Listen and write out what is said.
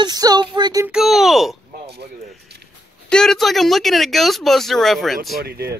It's so freaking cool. Mom, look at this. Dude, it's like I'm looking at a Ghostbuster reference. Look what he did.